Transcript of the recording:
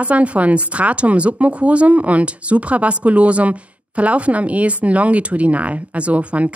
Fasern von Stratum submucosum und supravasculosum verlaufen am ehesten longitudinal, also von